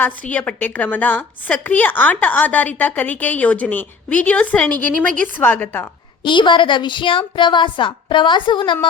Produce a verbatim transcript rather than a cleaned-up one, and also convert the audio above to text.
ರಾಷ್ಟ್ರೀಯ ಪಠ್ಯಕ್ರಮದ ಸಕ್ರಿಯ ಆಟ ಆಧಾರಿತ ಕಲಿಕೆ ಯೋಜನೆ ವಿಡಿಯೋ ಸರಣಿಗೆ ನಿಮಗೆ ಸ್ವಾಗತ. ಈ ವಾರದ ವಿಷಯ ಪ್ರವಾಸ. ಪ್ರವಾಸವು ನಮ್ಮ.